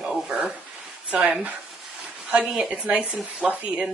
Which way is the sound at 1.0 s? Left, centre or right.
Right.